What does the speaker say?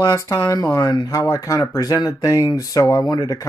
Last time on how I kind of presented things, so I wanted to kind